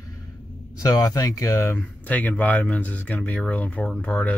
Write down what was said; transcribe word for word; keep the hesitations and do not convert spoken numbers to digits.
So I think um, taking vitamins is gonna be a real important part of